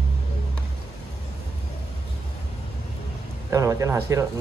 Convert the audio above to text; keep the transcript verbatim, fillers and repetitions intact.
Kita mendapatkan hasil.